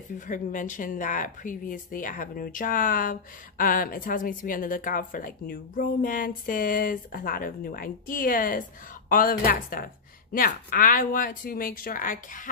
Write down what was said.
If you've heard me mention that previously, I have a new job. It tells me to be on the lookout for like new romances, a lot of new ideas, all of that stuff. Now, I want to make sure I